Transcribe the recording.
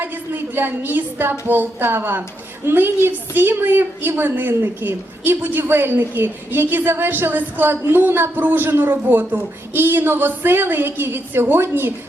Радісний для міста Полтава. Нині всі ми іменинники і будівельники, які завершили складну напружену роботу, і новосели, які від сьогодні